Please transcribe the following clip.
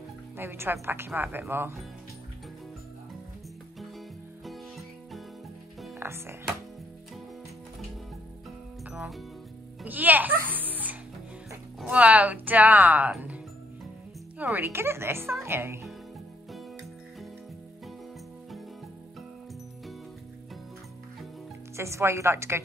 Maybe try and pack him out a bit more. That's it. Go on. Yes! Well done. You're really good at this, aren't you? Is this why you like to go